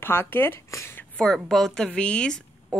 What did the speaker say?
Pocket for both of these.